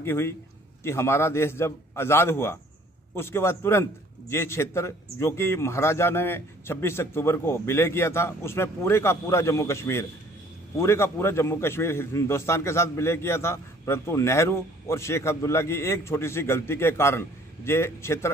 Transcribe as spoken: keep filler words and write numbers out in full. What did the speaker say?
की हुई कि हमारा देश जब आज़ाद हुआ, उसके बाद तुरंत ये क्षेत्र जो कि महाराजा ने छब्बीस अक्टूबर को विलय किया था, उसमें पूरे का पूरा जम्मू कश्मीर पूरे का पूरा जम्मू कश्मीर हिंदुस्तान के साथ विलय किया था। परंतु नेहरू और शेख अब्दुल्ला की एक छोटी सी गलती के कारण ये क्षेत्र।